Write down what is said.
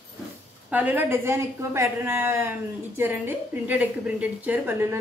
పళ్ళులో డిజైన్ ఎక్కువ ప్యాటర్న్ ఇచ్చారండి. ప్రింటెడ్ ఎక్కువ ప్రింటెడ్ ఇచ్చారు పళ్ళులో.